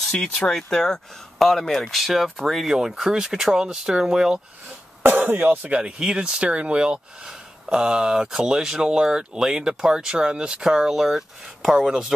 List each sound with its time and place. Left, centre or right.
0.0 s speech: centre
5.0 s speech: right
5.6 s speech: right
11.0 s speech: centre